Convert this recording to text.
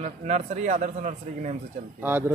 Nursery आदर्श nursery के name से चलती है।